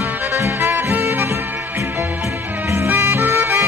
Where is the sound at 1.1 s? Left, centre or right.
Right.